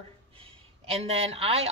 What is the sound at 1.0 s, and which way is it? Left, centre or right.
Speech, right.